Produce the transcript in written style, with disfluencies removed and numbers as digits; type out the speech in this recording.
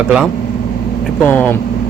பார்க்கலாம். இப்போ.